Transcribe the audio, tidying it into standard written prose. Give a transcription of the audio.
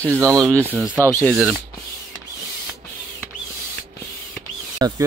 Siz de alabilirsiniz. Tavsiye ederim. Evet.